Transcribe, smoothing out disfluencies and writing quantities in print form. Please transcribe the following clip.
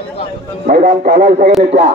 मैदान चालू आहे सगळ्यांनी.